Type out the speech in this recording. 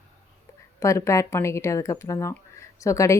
பருப்பு ஆட் பண்ணிக்கிட்டேன் அதுக்கப்புறம் தான். ஸோ.